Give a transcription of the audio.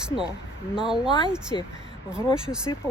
На лайті гроші сипали.